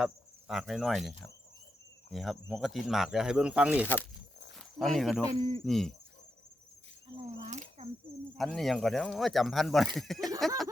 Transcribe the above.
หมากน้อยๆนี่ครับ นี่ครับหัวกระติดหมากเดี๋ยวให้เบิ่งฟังนี่ครับ ฟังนี่กระดก เป็น นี่ อะไรวะจำชื่อไม่ได้ พันนี่ยังก็เดี๋ยวจำพันบ่ได้